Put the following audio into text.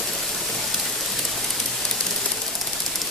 (no speech)